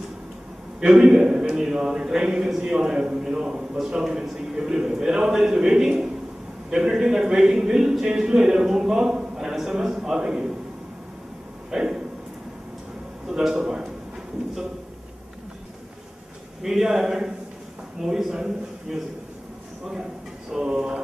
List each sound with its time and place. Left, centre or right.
0.7 s a man's voice: centre
11.7 s speech: centre
13.3 s a man's voice: centre
16.6 s a man's voice: centre
20.5 s a sound: centre